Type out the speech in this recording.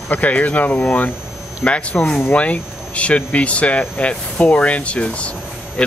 Okay, here's another one. Maximum length should be set at 4 inches. It